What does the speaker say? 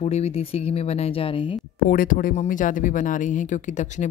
पूड़े भी देसी घी में बनाए जा रहे हैं। पूड़े थोड़े मम्मी ज़्यादा भी बना रही हैं क्योंकि दक्ष ने।